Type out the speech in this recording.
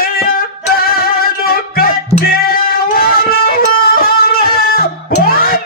ತಾಲೂಕ ದೇವರ.